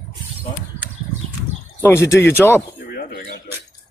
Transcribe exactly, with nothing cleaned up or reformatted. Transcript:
As long as you do your job. Yeah, we are doing our job.